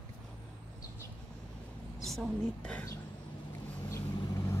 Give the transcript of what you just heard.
So neat.